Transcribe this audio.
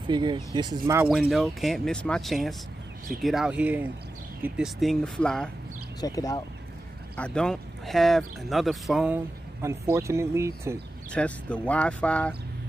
Figure this is my window, can't miss my chance to get out here and get this thing to fly. Check it out. I don't have another phone, unfortunately, to test the Wi-Fi.